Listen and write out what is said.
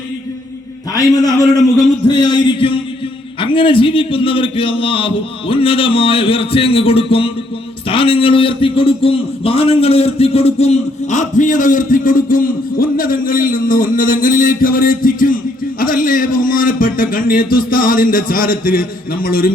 തായ്മത അവരുടെ മുഖമുദ്രയായിരിക്കും. അങ്ങനെ ജീവിക്കുന്നവർക്ക് അള്ളാഹു ഉന്നതമായ ഉയർച്ചയങ്ങ് കൊടുക്കും, സ്ഥാനങ്ങൾ ഉയർത്തിക്കൊടുക്കും, മാനങ്ങൾ ഉയർത്തിക്കൊടുക്കും, ആത്മീയത ഉയർത്തിക്കൊടുക്കും, ഉന്നതങ്ങളിൽ നിന്ന് ഉന്നതങ്ങളിലേക്ക് അവരെ എത്തിക്കും. അതല്ലേ ബഹുമാനപ്പെട്ട കണ്ണിയത്ത് ഉസ്താദിന്റെ ചാരത്ത് നമ്മൾ ഒരു.